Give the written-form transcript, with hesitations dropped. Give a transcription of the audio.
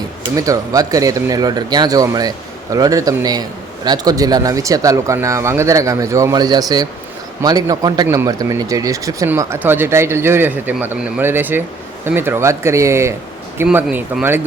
તો મિત્રો, વાત કરીએ તમને લોડર ક્યાં જોવા મળે, તો લોડર તમને રાજકોટ જિલ્લાના વિછિયા તાલુકાના વાંગધ્રા ગામે જોવા મળી જશે. માલિકનો કોન્ટેક્ટ નંબર તમે નીચે ડિસ્ક્રિપ્શનમાં અથવા જે ટાઇટલ જોઈ રહ્યો છે તેમાં તમને મળી રહેશે. તો મિત્રો, વાત કરીએ કિંમતની, તો માલિક.